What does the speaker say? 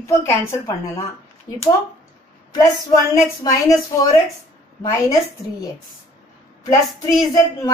இப்போ கேன்சல் பண்ணலாம். இப்போ plus 1x minus 4x minus 3x plus 3z.